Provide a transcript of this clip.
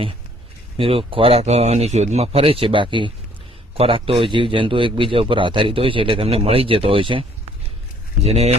મિત્રો, ખોરાકની શોધમાં ફરે છે. બાકી ખોરાક તો જીવ જંતુ એકબીજા ઉપર આધારિત હોય છે, એટલે તમને મળી જ જતો હોય છે. જેને.